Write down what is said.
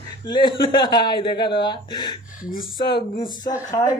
ले ला, देखा तो गुस्सा गुस्सा खाए।